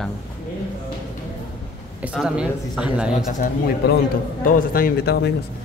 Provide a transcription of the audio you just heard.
Esto también. Se va a casar muy pronto. Todos están invitados, amigos.